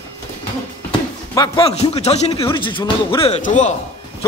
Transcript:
빡빡 힘껏 자신 있게. 그렇지, 준호도 그래, 좋아.